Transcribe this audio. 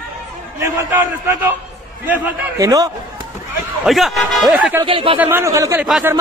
¿Le falta el respeto? ¿Le falta el ¿Que no? Oiga, oiga, ¿qué es lo que le pasa, hermano? ¿Qué es lo que le pasa, hermano?